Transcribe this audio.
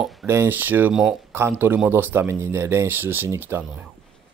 練習も勘取り戻すためにね、練習しに来たのよ。